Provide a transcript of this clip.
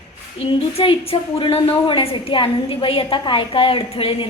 इंदूच्या इच्छा पूर्ण न होण्यासाठी आनंदीबाई आता काय काय अडथळे.